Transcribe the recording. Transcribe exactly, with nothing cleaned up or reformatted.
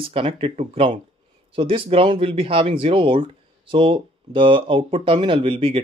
Connected to ground. So this ground will be having zero volt. So the output terminal will be getting